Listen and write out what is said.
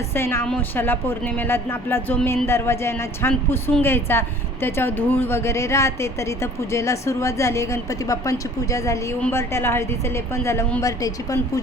असं आहे ना, अमावस्याला पौर्णिमेला आपला जो मेन दरवाजा आहे ना छान पुसून घ्यायचा, त्याच्यावर धूळ वगैरे राहते. तर इथं पूजेला सुरुवात झाली, गणपती बाप्पांची पूजा झाली, उंबरट्याला हळदीचं लेपन झालं, उंबरट्याची पण पूजा.